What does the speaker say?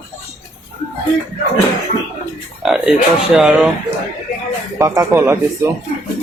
আর এই পাশে আরো পাকা কলা কিছু।